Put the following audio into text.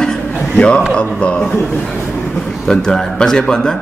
Ya Allah. Tuan-tuan, pasal apa tuan?